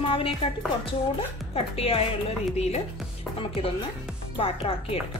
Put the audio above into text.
മാവിനെക്കാട്ടി കുറച്ചുകൂടെ കട്ടിയായുള്ള രീതിയിൽ നമുക്കിതൊന്ന് ബാറ്ററാക്കി എടുക്കാം.